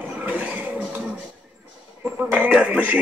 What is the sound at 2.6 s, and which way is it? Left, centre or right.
Speech, right.